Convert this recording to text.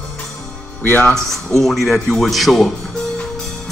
We ask only that you would show up.